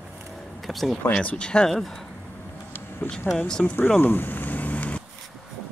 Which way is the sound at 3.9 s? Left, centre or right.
Left.